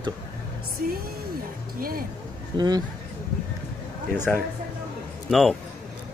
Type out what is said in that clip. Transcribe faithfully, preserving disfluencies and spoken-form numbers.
Sí, ¿a quién? Mm. ¿Quién sabe? No.